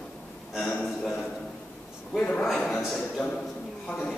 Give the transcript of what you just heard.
And we'd arrived, and I said, don't hug